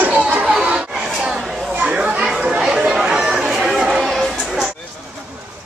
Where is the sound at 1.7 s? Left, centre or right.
Right.